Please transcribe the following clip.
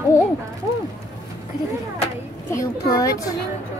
오, 오. 그래, 그래. You put.